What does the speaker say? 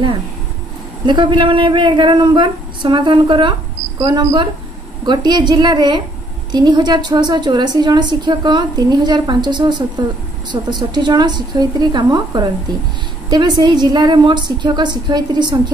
ହେଲା। ଦେଖ ପିଲାମାନେ, ଏବେ 11 ନମ୍ବର ସମାଧାନ କର। କ ନମ୍ବର, ଗୋଟିଏ ଜିଲ୍ଲାରେ 3684 ଜଣ ଶିକ୍ଷକ, 3567 ଜଣ ଶିକ୍ଷୟିତ୍ରୀ କାମ କରନ୍ତି। ତେବେ ସେହି ଜିଲ୍ଲାରେ ମୋଟ ଶିକ୍ଷକ ଶିକ୍ଷୟିତ୍ରୀ ସଂଖ୍ୟା।